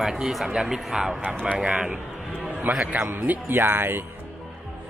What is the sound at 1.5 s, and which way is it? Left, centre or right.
Speech, centre.